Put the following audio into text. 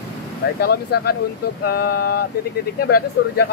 Baik, kalau misalkan untuk titik-titiknya berarti seluruh Jakarta.